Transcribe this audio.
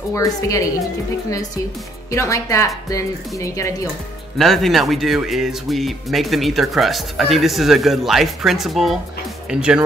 or spaghetti, and you can pick from those two. If you don't like that, then you got a deal. Another thing that we do is we make them eat their crust. I think this is a good life principle in general.